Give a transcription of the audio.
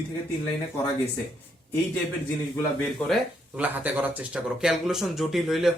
থেকে 3 লাইনে করা গেছে, এই টাইপের জিনিসগুলা বের করে ওগুলা হাতে করার চেষ্টা করো। ক্যালকুলেশন জটিল হইলে।